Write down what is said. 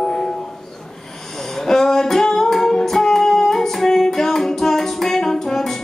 Oh, don't touch me, don't touch me, don't touch.